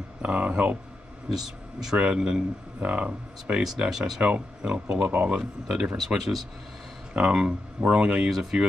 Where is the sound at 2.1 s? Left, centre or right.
Centre.